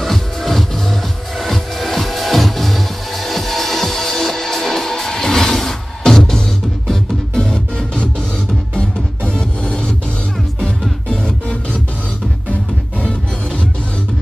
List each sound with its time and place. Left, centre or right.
0.0 s music: centre; by 9.9 s left
11.1 s music: left
13.0 s music: left